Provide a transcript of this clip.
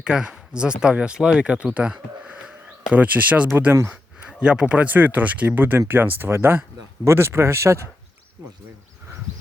Застав я Славіка тут. Коротше, зараз будемо. Я попрацюю трошки і будемо п'янствувати, да? Да. Будеш пригощати? Можливо.